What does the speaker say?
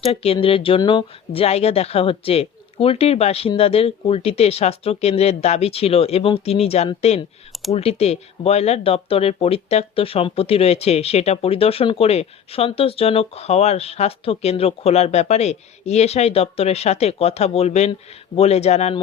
কেন্দ্রের জন্য জায়গা দেখা হচ্ছে। কুলটির বাসিন্দাদের কুলটিতে স্বাস্থ্যকেন্দ্রের দাবি ছিল এবং তিনি জানতেন কুলটিতে বয়লার দপ্তরের পরিত্যক্ত সম্পত্তি রয়েছে, সেটা পরিদর্শন করে সন্তোষজনক হওয়ার স্বাস্থ্য কেন্দ্র খোলার ব্যাপারে ইএসআই দপ্তরের সাথে কথা বলবেন বলে জানান।